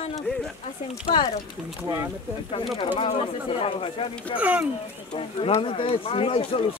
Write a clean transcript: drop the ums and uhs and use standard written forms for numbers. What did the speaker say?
Hacen paro. Nuevamente, si no hay solución.